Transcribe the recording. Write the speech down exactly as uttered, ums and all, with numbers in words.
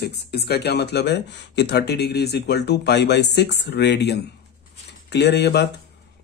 Six. इसका क्या मतलब है कि thirty degree is equal to pi by six radian. Clear है ये बात?